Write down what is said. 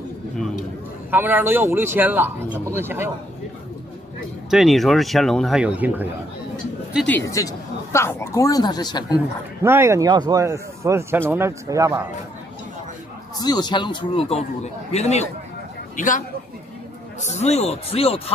他们这儿都要五六千了，咱不能瞎要。这你说是乾隆，的还有情可原。对对，这大伙公认他是乾隆的。那个你要说是乾隆，那是扯瞎巴。只有乾隆出这种高珠的，别的没有。你看，只有他。